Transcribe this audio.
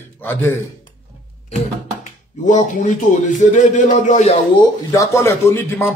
Adé ẹ̀, ìwọ ọkùnrin tó lè ṣe déédéé lọ́dọ̀ ìyàwó, ìdákọ́lẹ̀ tó ní demand.